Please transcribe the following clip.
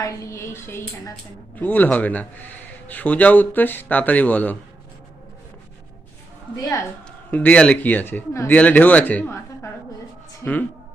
এই সেই হেনা তেনা। চুল হবে না, সোজা উত্তর, তাড়াতাড়ি বলো। দেয়াল। দেয়ালে কি আছে? দেয়ালে ঢেউ আছে? মাথা খারাপ হয়ে যাচ্ছে। হুম।